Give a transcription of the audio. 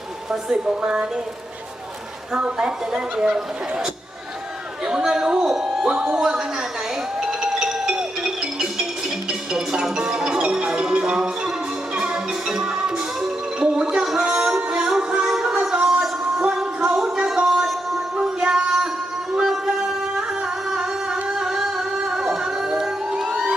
พอสึกออกมานี่ เข้าแป๊ดจะได้เดียว เดี๋ยวมึงก็รู้ว่ากลัวขนาดไหน ชมตามต่อไปพี่น้อง หมูจะเหิมอย่าเอาคานเข้ามากอด คนเขาจะกอด มึงอย่า มากา